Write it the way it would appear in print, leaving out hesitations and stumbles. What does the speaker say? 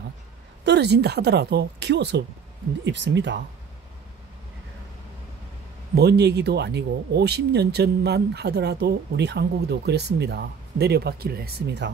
떨어진다 하더라도 키워서 입습니다. 뭔 얘기도 아니고 50년 전만 하더라도 우리 한국도 그랬습니다. 내려받기를 했습니다.